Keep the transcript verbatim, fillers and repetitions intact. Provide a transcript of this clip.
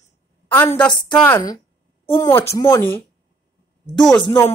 Understand how much money those numbers.